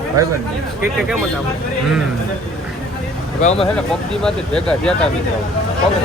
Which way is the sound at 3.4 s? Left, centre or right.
Left.